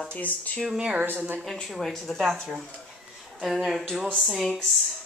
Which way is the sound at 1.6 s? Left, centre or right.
Centre.